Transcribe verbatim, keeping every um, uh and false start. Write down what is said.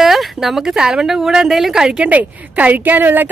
നമുക്ക് സാൽമണിന്റെ കൂടെ എന്തെങ്കിലും കഴിക്കണ്ടേ? കഴിക്കാനുള്ള.